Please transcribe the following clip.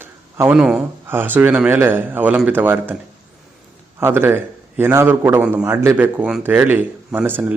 ಅವನು ಆ ಹಸುವಿನ ಮೇಲೆ ಅವಲಂಬಿತವಾಗಿರ್ತಾನೆ. ಆದರೆ ಏನಾದರೂ ಕೂಡ ಒಂದು ಮಾಡಲೇಬೇಕು ಅಂತ ಹೇಳಿ ಮನಸ್ಸಿನಲ್ಲಿ.